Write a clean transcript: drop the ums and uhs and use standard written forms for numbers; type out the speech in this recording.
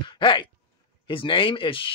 Hey, his name is